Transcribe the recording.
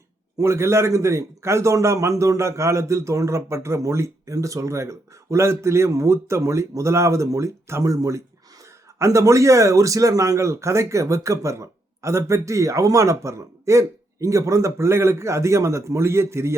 உங்களுக்கு எல்லாருக்கும் தெரியும், கல் தோண்டா மண் தோண்டா காலத்தில் தோன்றப்பட்ட மொழி என்று சொல்கிறார்கள். உலகத்திலே மூத்த மொழி, முதலாவது மொழி தமிழ் மொழி. அந்த மொழியை ஒரு சிலர் நாங்கள் கதைக்க வெட்கப்படுறோம், அதை பற்றி அவமானப்படுறோம். ஏன்? இங்கே பிறந்த பிள்ளைகளுக்கு அதிகம் அந்த மொழியே தெரியாது.